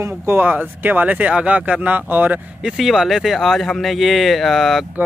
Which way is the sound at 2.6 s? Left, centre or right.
Centre.